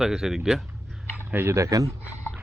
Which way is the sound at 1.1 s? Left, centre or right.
Right.